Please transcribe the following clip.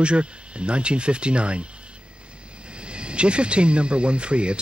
In 1959. J15 number 138.